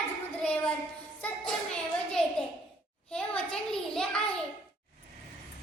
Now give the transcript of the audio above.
राजमुद्रेवर सत्यमेव जयते हे वचन लिहिले आहे.